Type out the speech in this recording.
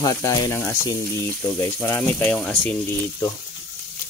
Kuha tayo ng asin dito, guys. Marami tayong asin dito.